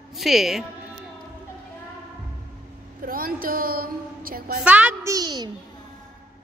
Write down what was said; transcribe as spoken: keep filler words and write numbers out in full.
Sì? Pronto? C'è qualcuno? Faddi!